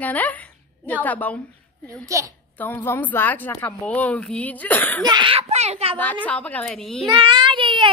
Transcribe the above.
Né? Já tá bom. O quê? Então vamos lá, que já acabou o vídeo. Não, pai, acabou, Dá tchau pra galerinha. Não,